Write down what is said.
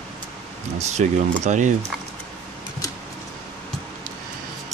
Отстегиваем батарею.